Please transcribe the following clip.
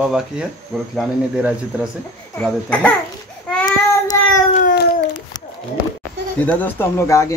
बाकी है, वो खिलाने नहीं दे रहा है, इसी तरह से खिला देते हैं। सीधा दोस्तों हम लोग आ गए।